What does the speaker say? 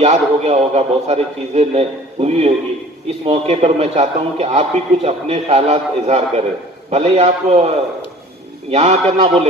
याद हो गया होगा, बहुत सारी चीज़ें हुई होगी। इस मौके पर मैं चाहता हूं कि आप भी कुछ अपने ख्यालात इजहार करें, भले ही आप यहाँ आकर ना बोले।